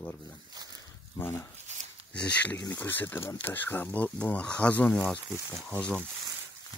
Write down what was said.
Bilan mana zichligini ko'rsataman tashqari. Bu xazon yozib qo'yibman, xazon.